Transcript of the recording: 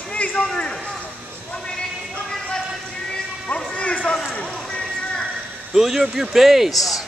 Knees under you. 1 minute, 1 minute left in the period. Both knees under you. Build up your base.